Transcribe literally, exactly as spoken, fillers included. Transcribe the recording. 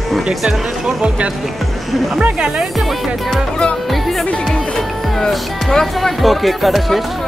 কেকটা এখান থেকে সর, বল ক্যাশ দে। আমরা গ্যালারিতে বসে আছি, পুরো বেশি আমি চিকেন তো কেক কাটা শেষ।